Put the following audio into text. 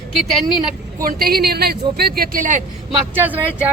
की त्यांनी कोणतेही निर्णय झोपेत घेतलेले आहेत. मागच्याच वेळेस ज्या